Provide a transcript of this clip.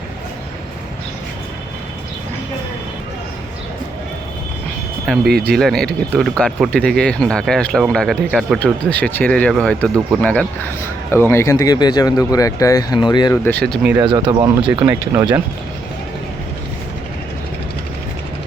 MB Jilani, এটা কিন্তু কাঠপট্টি থেকে ঢাকায় আসলো এবং ঢাকা থেকে কাঠপট্টির উদ্দেশ্যে ছেড়ে যাবে হয়তো দুপুর নাগাদ। এবং এখান থেকে পেয়ে যাবেন দুপুর 1টায় নড়িয়ার উদ্দেশ্যে মিরাজ অথবা অন্য যে কোনো একটি নৌযান।